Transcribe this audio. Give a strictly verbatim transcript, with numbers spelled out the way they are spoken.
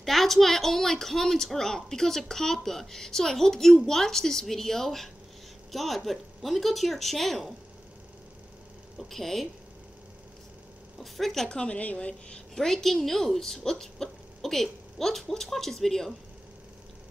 That's why all my comments are off, because of COPPA. So I hope you watch this video. God, but let me go to your channel. Okay. Oh, frick that comment anyway. Breaking news. Let's, what, okay, let's, let's watch this video.